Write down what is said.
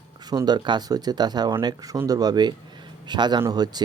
সুন্দর কাজ হচ্ছে, তাছাড়া অনেক সুন্দরভাবে সাজানো হচ্ছে।